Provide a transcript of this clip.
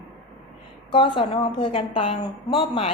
กศน.อำเภอกันตัง มอบหมาย